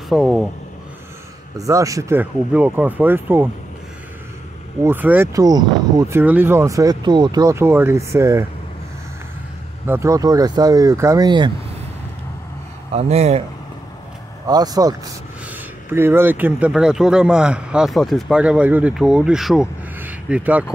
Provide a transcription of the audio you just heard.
Osnovu zaštite u bilo kom svojstvu. U svetu, u civilizovanom svetu, trotoari se, na trotoare stavljaju kamenje, a ne asfalt. Pri velikim temperaturama asfalt isparava, ljudi tu udišu i tako.